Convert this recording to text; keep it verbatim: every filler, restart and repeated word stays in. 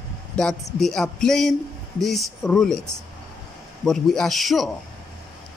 That they are playing this roulette, but we are sure.